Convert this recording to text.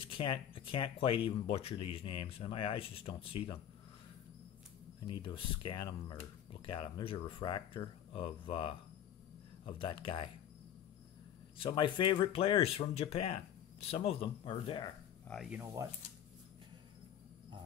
I can't quite even butcher these names, and my eyes just don't see them. I need to scan them or look at them. There's a refractor of that guy. So my favorite players from Japan, some of them are there. You know what?